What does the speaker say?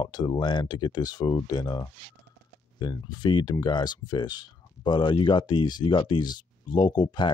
To the land to get this food, then feed them guys some fish. But you got these local pack.